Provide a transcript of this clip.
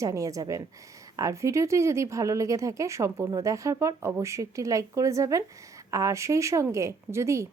জানিয়ে যাবেন। আর ভিডিওটি যদি ভালো লেগে থাকে সম্পূর্ণ দেখার পর অবশ্যই একটি লাইক করে যাবেন। আর সেই সঙ্গে যদি